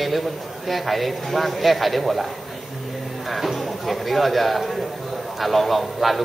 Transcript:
หรือมันแก้ไขในข้างล่างแก้ไขได้หมดละ โอเคคราวนี้เราจะ ลอง run ดู.